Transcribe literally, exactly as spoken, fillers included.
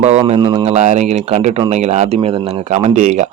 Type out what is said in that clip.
സംഭവം എന്ന് നിങ്ങൾ ആരെങ്കിലും കണ്ടിട്ടുണ്ടെങ്കിൽ ആദ്യമേ തന്നെ അങ്ങ് കമൻറ്റ് ചെയ്യുക.